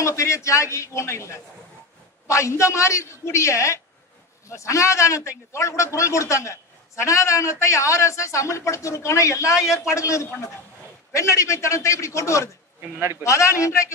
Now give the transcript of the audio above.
அவங்க பெரிய தியாகி ஒண்ணும் இல்லை. இந்த மாதிரி இருக்கக்கூடிய சனாதானத்தை இங்க தோழர் கூட குரல் கொடுத்தாங்க. சனாதானத்தை RSS அமல்படுத்துவதற்கான எல்லா ஏற்பாடுகளும் இது பண்ணுது. பெண்ணடிமைத்தனத்தை இப்படி கொண்டு வருது. அதான் இன்றைக்கு.